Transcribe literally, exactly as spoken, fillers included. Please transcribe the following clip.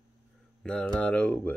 Not an auto, but.